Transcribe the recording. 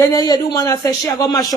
Then yuh hear di woman a seh she a go mash up.